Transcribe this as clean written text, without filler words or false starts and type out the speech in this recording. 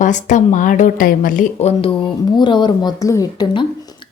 Pasta ಮಾಡೋ ಟೈಮಲ್ಲಿ ಒಂದು 3 ಅವರ್ ಮೊದಲು ಹಿಟ್ಟನ್ನು.